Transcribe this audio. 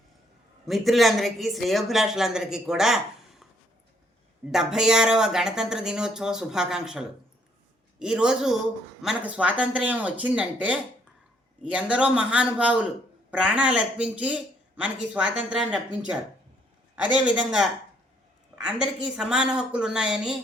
మిత్రులందరికీ, శ్రేయోభిలాషులందరికీ కూడా 76వ గణతంత్ర దినోత్సవ శుభాకాంక్షలు. ఈరోజు మనకు స్వాతంత్ర్యం వచ్చిందంటే ఎందరో మహానుభావులు ప్రాణాలు అర్పించి మనకి స్వాతంత్రాన్ని రప్పించారు. అదేవిధంగా అందరికీ సమాన హక్కులు ఉన్నాయని.